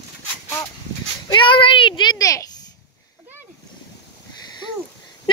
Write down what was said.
We already did this. Again. Ooh.